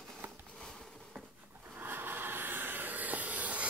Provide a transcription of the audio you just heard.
(no speech)